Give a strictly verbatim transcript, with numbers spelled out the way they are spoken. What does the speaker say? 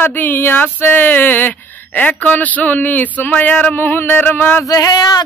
দিয়াছে। এখন শুনি সুমাইয়ার মোহনের মাঝে।